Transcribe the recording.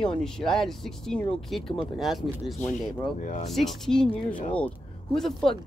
On this shit. I had a 16-year-old kid come up and ask me for this one day, bro. Yeah, 16 years old. Who the fuck